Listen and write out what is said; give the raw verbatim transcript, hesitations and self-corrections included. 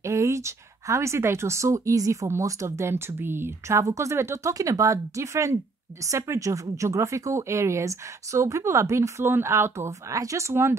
Age? How is it that it was so easy for most of them to be travel? Because they were talking about different separate ge- geographical areas, so people are being flown out of. I just wonder.